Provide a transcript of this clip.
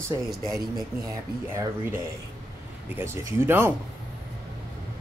Say is, Daddy, make me happy every day. Because if you don't,